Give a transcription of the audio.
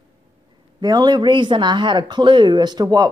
The only reason I had a clue as to what